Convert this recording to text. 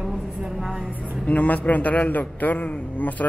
Podemos hacer nada en ese sentido. Nomás preguntarle al doctor, mostrar.